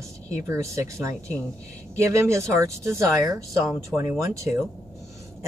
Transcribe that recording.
Hebrews 6:19. Give him his heart's desire, Psalm 21:2.